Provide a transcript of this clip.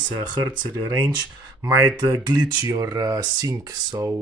Hertz range might glitch your sync. So.